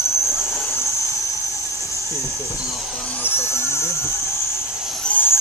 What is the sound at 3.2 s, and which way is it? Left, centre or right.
Speech, left.